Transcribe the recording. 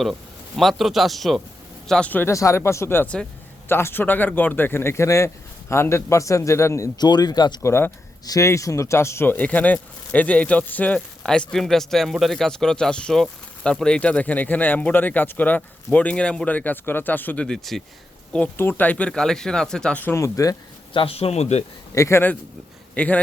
মাত্র 400, 400। এটা 550-তে আছে। 400 টাকার গড় দেখেন, এখানে 100% যেটা জরির কাজ করা, সেই সুন্দর 400। এখানে এই যে এটা হচ্ছে আইসক্রিম ড্রেসটা, এমব্রয়ডারি কাজ করা 400। তারপরে এইটা দেখেন, এখানে এমব্রয়ডারি কাজ করা, বোর্ডিংয়ের এমব্রয়ডারি কাজ করা 400-তে দিচ্ছি। কত টাইপের কালেকশন আছে 400-র মধ্যে, 400-র মধ্যে। এখানে এখানে।